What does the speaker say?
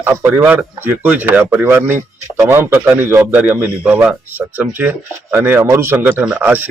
આ પરિવાર જે કોઈ છે, આ પરિવારની તમામ પ્રકારની જવાબદારી અમે નિભાવવા સક્ષમ છીએ અને અમારું સંગઠન આ.